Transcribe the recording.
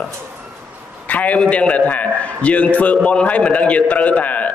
ថែមទាំងដែលថាយើងធ្វើបុណ្យហើយមិនដឹងជាត្រូវថា។